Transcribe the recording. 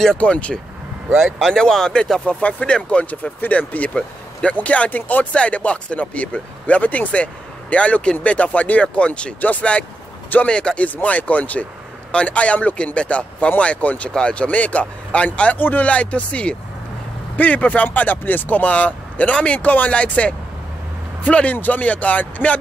Their country, right? And they want better for them country, for them people. We can't think outside the box, you know, people. We have to think, say, they are looking better for their country. Just like Jamaica is my country. And I am looking better for my country called Jamaica. And I would like to see people from other places come on, you know what I mean? Come on, like say, flooding Jamaica. Me a